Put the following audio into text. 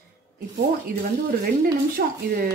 இப்போது இது வந்து ஒரு 2 நிமிஷம் இது.